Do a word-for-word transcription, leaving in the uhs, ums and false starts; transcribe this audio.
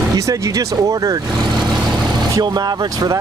You said you just ordered Fuel Mavericks for that.